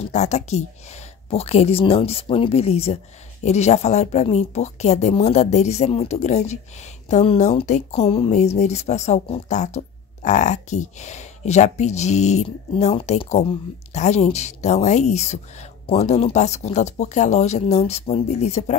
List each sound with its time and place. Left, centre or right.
0.0 s speech: left